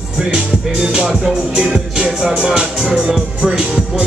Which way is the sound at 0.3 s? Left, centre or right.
Centre.